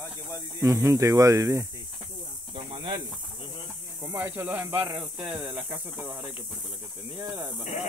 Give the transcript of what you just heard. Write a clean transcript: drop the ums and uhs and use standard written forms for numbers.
Llegó a vivir. Llegó a vivir. Sí. Don Manuel, ¿cómo ha hecho los embarres usted de las casas de Bajareque? Porque la que tenía era embarrada.